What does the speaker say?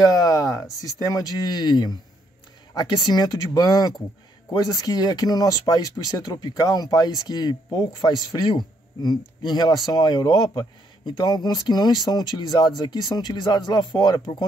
Sistema de aquecimento de banco, coisas que aqui no nosso país, por ser tropical, um país que pouco faz frio em relação à Europa, então alguns que não são utilizados aqui são utilizados lá fora, por conta.